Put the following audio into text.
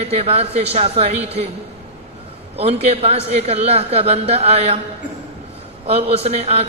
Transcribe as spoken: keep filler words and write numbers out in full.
एतबार से शाफ़ई थे। उनके पास एक अल्लाह का बंदा आया और उसने।